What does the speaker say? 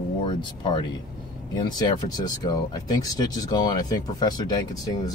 Awards party in San Francisco. I think Stitch is going. I think Professor Dankenstein is